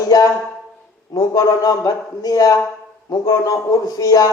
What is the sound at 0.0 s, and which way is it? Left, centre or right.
A man's voice, left.